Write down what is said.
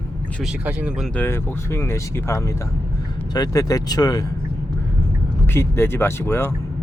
주식 하시는 분들 꼭 수익 내시기 바랍니다. 절대 대출 빚 내지 마시고요.